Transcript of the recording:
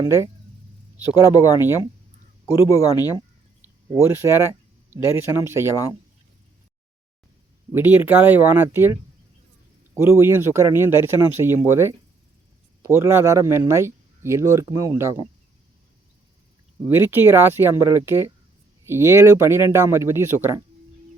சுக்கிர பகவானையும் குரு பகவானையும் ஒரு சேர தரிசனம் செய்யலாம். விடியற்காலை வானத்தில் குருவையும் சுக்கிரனையும் தரிசனம் செய்யும்போது பொருளாதார மேன்மை எல்லோருக்குமே உண்டாகும். விருச்சிக ராசி அன்பர்களுக்கு 7, 12ஆம் அதிபதி சுக்கிரன்.